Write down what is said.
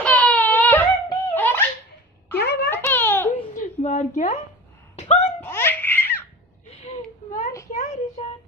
ठंडी है। क्या है बाहर? बाहर क्या है? ठंडी। बाहर क्या है रिशान?